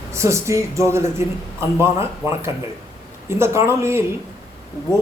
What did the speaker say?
சிருஷ்டி ஜோதிடத்தின் அன்பான வணக்கங்கள். இந்த காணொலியில்